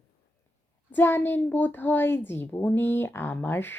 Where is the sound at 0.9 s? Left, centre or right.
Left.